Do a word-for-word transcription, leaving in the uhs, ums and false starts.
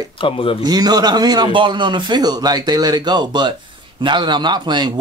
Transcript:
Almost everything. You know what I mean? I'm Yeah. balling on the field. Like, they let it go. But now that I'm not playing,